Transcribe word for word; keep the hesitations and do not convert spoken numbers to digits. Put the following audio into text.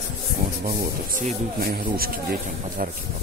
Вот болото. Все идут на игрушки, детям подарки.